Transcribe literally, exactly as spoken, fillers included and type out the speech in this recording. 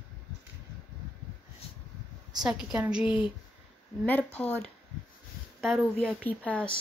Psychic Energy, Metapod, Battle V I P Pass.